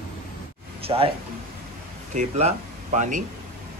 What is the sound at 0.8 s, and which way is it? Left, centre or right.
Speech, centre.